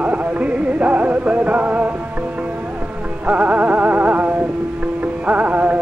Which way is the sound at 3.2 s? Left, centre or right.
Right.